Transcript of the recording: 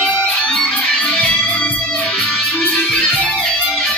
(no speech)